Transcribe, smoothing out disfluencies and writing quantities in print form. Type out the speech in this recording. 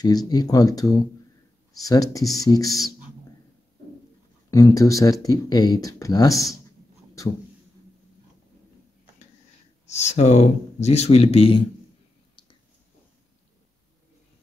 Is equal to 36 into 38 plus 2. So this will be